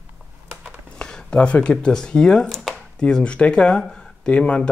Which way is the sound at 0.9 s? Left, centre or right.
Centre.